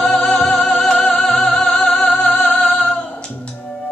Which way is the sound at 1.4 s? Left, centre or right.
Centre.